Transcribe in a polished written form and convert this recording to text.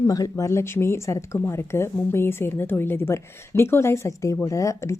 மகள் வரலட்சுமி சரத்குமாருக்கு மும்பையை சேர்ந்த தொழிலதிபர் நிக்கோலாய் சச்தேவோட